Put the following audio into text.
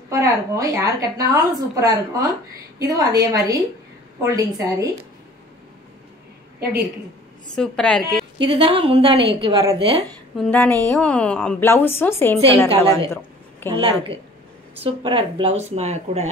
சூப்பராக இருக்கும். யார் கட்டினாலும் சூப்பராக இருக்கும். இதுவும் அதே மாதிரி ஃபோல்டிங் saree. எப்படி இருக்கு? சூப்பராக இருக்கு. இதுதான் முந்தானைக்கு வர்றது. முந்தானையும் பிளவுஸும் சேம் கலர்ல வந்துரும். நல்லா இருக்கு, சூப்பராக இருக்கு. பிளவுஸ் கூட.